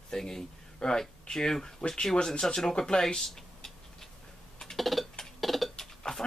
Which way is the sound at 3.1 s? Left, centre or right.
Centre.